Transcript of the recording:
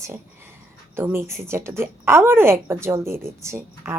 তো মিক্সির জারটা দিয়ে আবারও একবার জল দিয়ে দিচ্ছি। আর